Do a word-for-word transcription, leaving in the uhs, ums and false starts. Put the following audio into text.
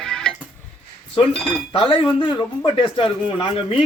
சொன் தலை வந்து ரொம்ப டேஸ்ட்டாக இருக்கும். நாங்கள் மீன்.